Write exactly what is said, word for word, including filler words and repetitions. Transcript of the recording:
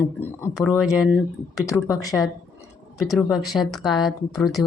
पूर्वजन पितृपक्षात पितृपक्षात काळात पृथ्वी.